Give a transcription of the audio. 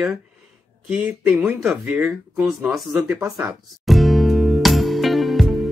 Que tem muito a ver com os nossos antepassados.